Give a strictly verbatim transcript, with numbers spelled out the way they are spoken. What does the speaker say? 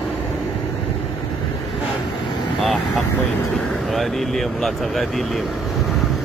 آه حميتي غادي ليهم، لا غادي ليهم.